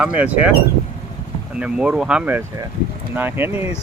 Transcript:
સામે છે અને મોરું સામે છે અને આ હેની.